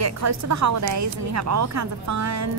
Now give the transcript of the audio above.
Get close to the holidays and you have all kinds of fun.